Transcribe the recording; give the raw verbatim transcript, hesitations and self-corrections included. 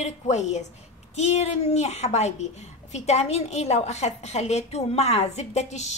كويس، كتير منيح حبايبي. فيتامين اي لو اخذ خليتوه مع زبدة.